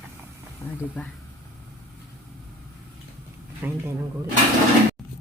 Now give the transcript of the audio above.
O, diba? Kain tayo ng gulay.